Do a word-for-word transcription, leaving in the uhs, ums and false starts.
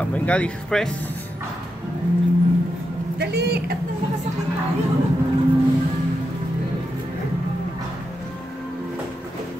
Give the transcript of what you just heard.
Bengali Express. Dali! At nang makasakay tayo.